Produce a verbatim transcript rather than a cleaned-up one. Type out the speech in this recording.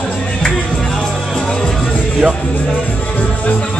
Ja.